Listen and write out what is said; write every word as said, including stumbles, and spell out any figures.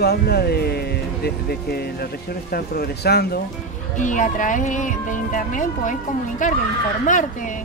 Habla de, de, de que la región está progresando. Y a través de, de internet podés comunicarte, informarte.